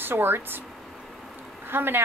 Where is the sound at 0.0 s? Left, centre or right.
Right.